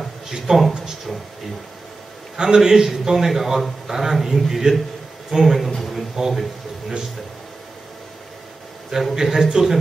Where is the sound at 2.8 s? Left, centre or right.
Centre.